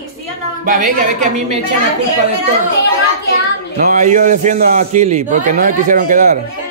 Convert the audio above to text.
Va, ve, ya ve que a mí me echan la culpa de todo. No, ahí yo defiendo a Kili porque no se quisieron quedar.